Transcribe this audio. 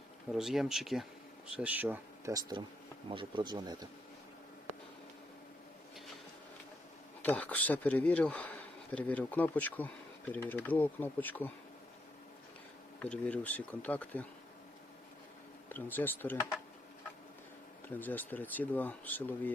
Роз'ємчики, все, що тестером можу продзвонити. Так, все перевірив. Перевірив кнопочку, перевірив другу кнопочку, перевірив всі контакти, транзистори ці два силові.